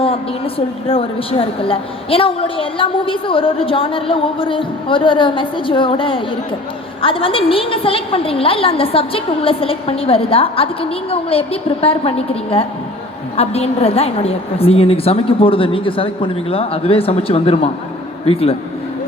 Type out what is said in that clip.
அப்படின்னு சொல்கிற ஒரு விஷயம் இருக்குல்ல. ஏன்னா உங்களுடைய எல்லா மூவிஸும் ஒரு ஒரு ஜானரில் ஒவ்வொரு ஒரு ஒரு மெசேஜோட இருக்குது. அது வந்து நீங்கள் செலக்ட் பண்ணுறீங்களா, இல்லை அந்த சப்ஜெக்ட் உங்களை செலக்ட் பண்ணி வருதா? அதுக்கு நீங்கள் உங்களை எப்படி ப்ரிப்பேர் பண்ணிக்கிறீங்க அப்படின்றது தான் என்னுடைய question. நீங்கள் இன்னைக்கு சமைக்க போகிறத நீங்கள் செலக்ட் பண்ணுவீங்களா, அதுவே சமைச்சு வந்துருமா வீட்டில்?